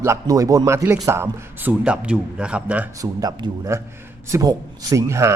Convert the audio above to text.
หลักหน่วยบนมาที่เลข 3 0 ดับอยู่นะครับนะ0ดับอยู่นะ 16 สิงหา